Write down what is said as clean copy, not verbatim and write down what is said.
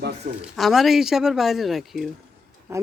আমার এই হিসাবের বাইরে রাখিও।